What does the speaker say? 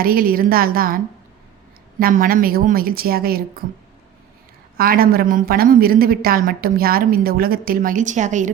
அருகில் இருந்தால்தான் நம் மனம் மிகவும் மகிழ்ச்சியாக இருக்கும். ஆடம்பரமும் பணமும் இருந்துவிட்டால் மட்டும் யாரும் இந்த உலகத்தில் மகிழ்ச்சியாக.